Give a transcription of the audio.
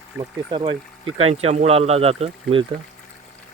मग ते सर्व पिकांच्या मुळाला जातं, मिळतं.